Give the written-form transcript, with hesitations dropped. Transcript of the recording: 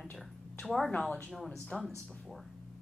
Enter. To our knowledge, no one has done this before.